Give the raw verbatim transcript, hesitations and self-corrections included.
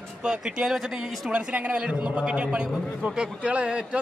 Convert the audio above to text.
ഇപ്പൊ കിട്ടിയാൽ വെച്ചിട്ട് ഈ സ്റ്റുഡൻസിനെ എങ്ങനെ വിലയിരുത്തുന്നു? ഇപ്പൊ കിട്ടിയ പണി? കുട്ടികളെ ഏറ്റവും.